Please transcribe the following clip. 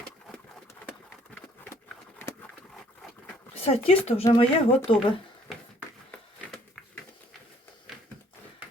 Все, тісто вже моє готове.